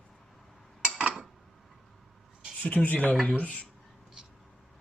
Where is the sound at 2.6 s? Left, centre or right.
Left.